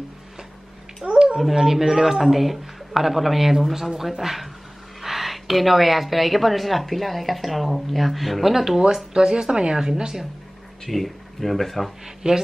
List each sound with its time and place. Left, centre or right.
1.0 s a sound: right
1.5 s a man's voice: centre
9.1 s speech: right
10.9 s a woman's voice: centre
12.2 s speech: right